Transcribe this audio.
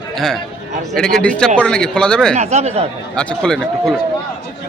হ্যাঁ, এটা কি ডিস্টার্ব করে নাকি? খোলা যাবে? না, যাবে যাবে। আচ্ছা, খোলেন, একটু খোলেন।